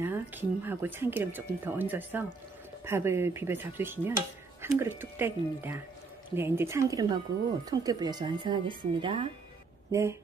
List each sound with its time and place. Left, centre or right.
0.0 s speech: centre